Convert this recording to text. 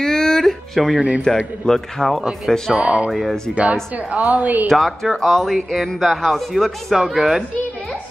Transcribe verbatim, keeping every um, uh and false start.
Dude, show me your name tag. Look how Look official Ollie is, you guys. Doctor Ollie. Doctor Ollie in the house. You look so good. See this?